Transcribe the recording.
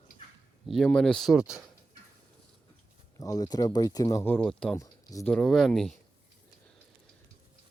Є в мене сорт, але треба йти на город, там здоровенний.